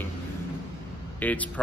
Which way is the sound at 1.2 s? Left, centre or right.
Centre.